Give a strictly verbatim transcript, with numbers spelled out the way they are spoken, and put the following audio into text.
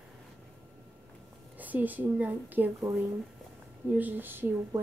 See, she's not giggling. Usually she would.